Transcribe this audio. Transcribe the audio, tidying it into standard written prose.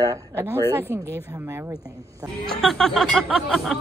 And I fucking gave him everything.